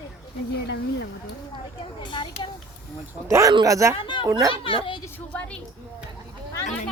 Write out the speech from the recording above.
ধান গাজা ও না না। এই যে সুপারি।